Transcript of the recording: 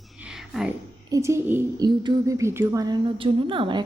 আর এই যে এই ইউটিউবে ভিডিও বানানোর জন্য না আমার।